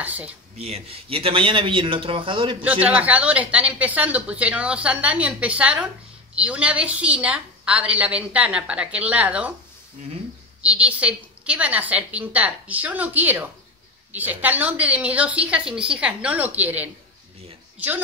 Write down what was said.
Bien. Y esta mañana vinieron los trabajadores. Los trabajadores están empezando, pusieron los andamios, empezaron, y una vecina abre la ventana para aquel lado y dice, ¿qué van a hacer? Pintar. Y yo no quiero. Dice, está el nombre de mis dos hijas y mis hijas no lo quieren. Bien. Yo no.